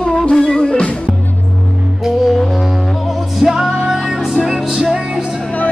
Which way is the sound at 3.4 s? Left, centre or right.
Centre.